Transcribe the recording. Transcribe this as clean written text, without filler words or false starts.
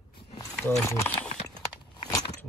Tapos,